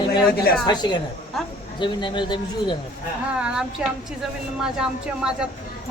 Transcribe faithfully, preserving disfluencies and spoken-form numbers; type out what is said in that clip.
फाशी घेणार. हा? जमीन नाही मिळाली तर मी जीव देणार. हा, आणि आमची आमची जमीन माझ्या आमच्या माझ्या.